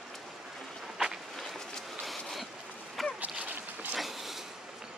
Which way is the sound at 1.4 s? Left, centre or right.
Centre.